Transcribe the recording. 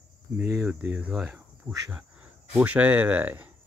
Meu Deus, olha. Puxa. Puxa aí, velho.